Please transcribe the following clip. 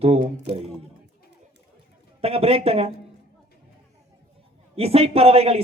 தோம் தை. தங்க பிரேக் தங்க. இசைப்பறவைகள்.